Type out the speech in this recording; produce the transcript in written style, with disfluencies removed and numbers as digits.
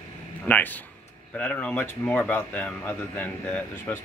Nice. But I don't know much more about them other than that they're supposed to